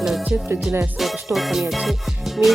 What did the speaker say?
வச்சு ஃப்ரிட்ஜில் ஸ்டோர் பண்ணியாச்சு.